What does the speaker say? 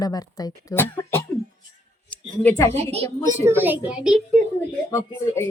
ಬರ್ತಾ ಇತ್ತು. ನಂಗೆ ಚಳಿಗೆ ಕೆಮ್ಮು ಶುರು ಆಯ್ತು. ಮಕ್ಕಳು.